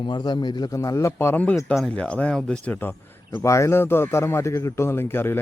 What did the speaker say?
കുമാരസ്വാമി ഏരിയയിലൊക്കെ നല്ല പറമ്പ് കിട്ടാനില്ല, അതാണ് ഞാൻ ഉദ്ദേശിച്ചത് കേട്ടോ. വയൽ തരം മാറ്റിയൊക്കെ കിട്ടുമെന്നുള്ള എനിക്കറിയില്ല.